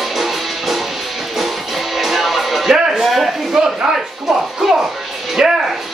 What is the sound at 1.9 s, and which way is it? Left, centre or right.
Music, centre.